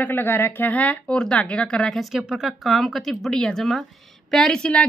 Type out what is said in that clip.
लगा रखा है और धागे का कर रखा है इसके ऊपर का काम, कति बढ़िया जमा प्यारी सी।